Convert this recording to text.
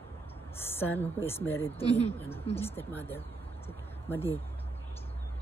Son who is married to stepmother. Madi.